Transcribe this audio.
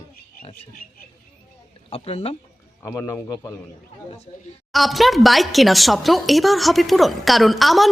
আচ্ছা, আপনার নাম? আমার নাম গোপাল মন্ডল। আপনার বাইক কেনার স্বপ্ন এবার হবে পূরণ, কারণ আমান।